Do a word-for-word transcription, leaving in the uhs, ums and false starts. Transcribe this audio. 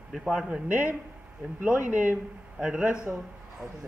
Department name, employee name, address.